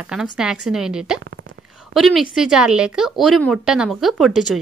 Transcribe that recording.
ആക്കണം സ്നാക്സിന് വേണ്ടിയിട്ട്. ഒരു മിക്സി ജാറിലേക്ക് ഒരു മുട്ട നമുക്ക് പൊട്ടിച്ചൊഴിക്കാം.